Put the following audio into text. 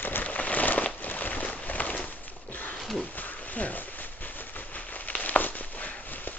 Oh, crap.